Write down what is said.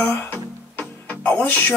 I wanna show.